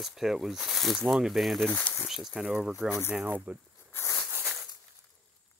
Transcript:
This pit was long abandoned. It's just kind of overgrown now, but.